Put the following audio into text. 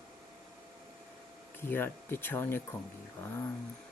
ကီဟာ 1627 ကီပါ။